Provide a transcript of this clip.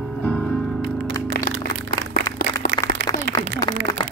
Thank you. Thank you very much.